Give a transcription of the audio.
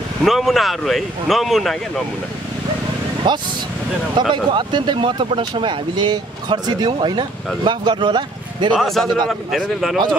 नमुनाहरू है, नमुना क्या नमुना। हस्, तपाईँको अत्यन्तै महत्त्वपूर्ण समय हामीले खर्चिदियौँ होइन, माफ गर्नुहोला। धेरै धेरै धन्यवाद। धेरै धेरै धन्यवाद।